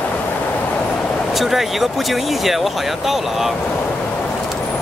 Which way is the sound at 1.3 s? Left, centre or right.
Centre.